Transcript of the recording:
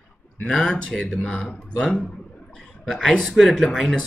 ના છેદમાં one. I square એટલે માઇનસ.